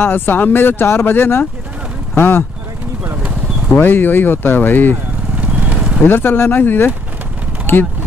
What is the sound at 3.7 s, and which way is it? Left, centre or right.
Speech, left.